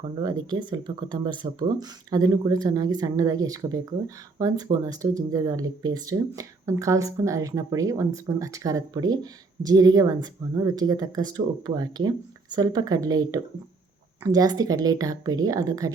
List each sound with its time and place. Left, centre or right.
0.2 s speech: centre